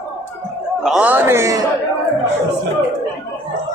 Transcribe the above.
Cane.